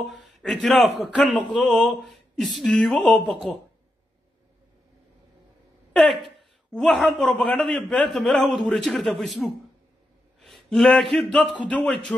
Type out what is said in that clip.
Ictiraafka ka noqdo oo isdhiibo oo baqo. Eeg, waxaan brobagandada iyo beenta meelaha wad wareejin kartaa Facebook, laakiin dadku de way.